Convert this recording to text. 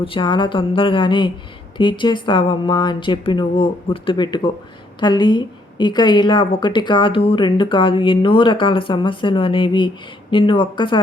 చాలా తొందరగానే తీర్చేస్తావమ్మా అని చెప్పి నువ్వు గుర్తుపెట్టుకో తల్లి. ఇక ఇలా ఒకటి కాదు, రెండు కాదు, ఎన్నో రకాల సమస్యలు అనేవి నిన్ను ఒక్కసారి.